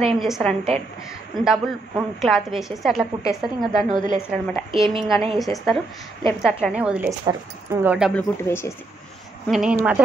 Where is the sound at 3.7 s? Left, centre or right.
Centre.